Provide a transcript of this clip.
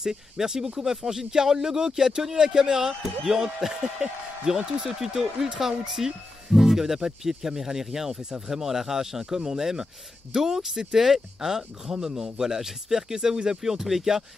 Merci beaucoup ma frangine Carole Legault qui a tenu la caméra durant tout ce tuto ultra rootsy. Parce qu'on n'a pas de pied de caméra ni rien, on fait ça vraiment à l'arrache, hein, comme on aime. Donc c'était un grand moment. Voilà, j'espère que ça vous a plu en tous les cas.